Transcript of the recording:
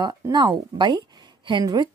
Now by Heinrich.